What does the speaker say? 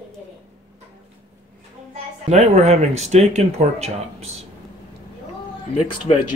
Tonight we're having steak and pork chops. Mixed veggies.